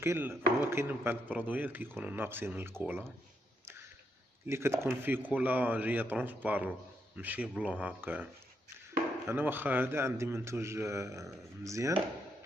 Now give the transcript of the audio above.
المشكل هو كاين بعض البرودويات كيكونوا ناقصين من الكولا، اللي كتكون فيه colle جاية transparente ماشي blanc هكا. أنا واخا هذا عندي منتوج مزيان.